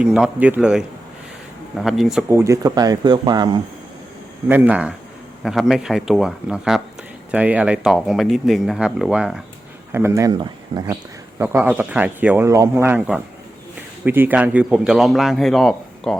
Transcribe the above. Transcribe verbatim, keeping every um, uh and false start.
ยิงน็อตยึดเลย นะครับ ยิงสกรูยึดเข้าไปเพื่อความ แน่นหนานะครับ ไม่คลายตัวนะครับ ใช้อะไรตอกลงไปนิดนึงนะครับ หรือว่าให้มันแน่นหน่อยนะครับ แล้วก็เอาตะข่ายเขียวล้อมข้างล่างก่อน วิธีการคือผมจะล้อมล่างให้รอบก่อน